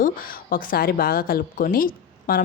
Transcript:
ఒకసారి బాగా కలుపుకొని మనం.